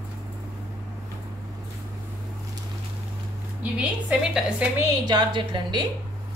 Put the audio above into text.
ఇవి సెమీ జార్జెట్లు అండి.